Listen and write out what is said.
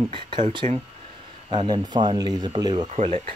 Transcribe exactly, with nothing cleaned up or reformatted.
Coating, and then finally the blue acrylic.